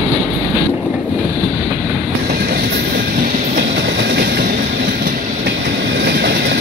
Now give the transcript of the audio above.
(no speech)